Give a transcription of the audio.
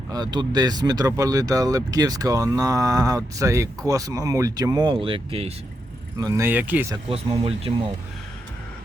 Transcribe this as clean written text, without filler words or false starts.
Тут десь з митрополита Липківського на цей Космо Мультимол якийсь. Ну, не якийсь, а Космо Мультимол.